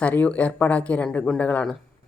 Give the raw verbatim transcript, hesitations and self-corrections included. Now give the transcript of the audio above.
സരയു ഏർപ്പാടാക്കിയ രണ്ട് ഗുണ്ടകളാണ്.